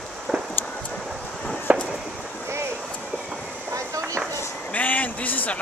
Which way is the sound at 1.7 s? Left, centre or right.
Right.